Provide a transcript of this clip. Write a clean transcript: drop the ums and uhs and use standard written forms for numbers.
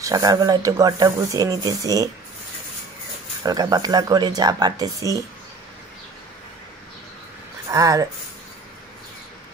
সকালবেলা একটু ঘরটা গুছিয়ে নিতেছি, হালকা পাতলা করে যা পারতেছি। আর।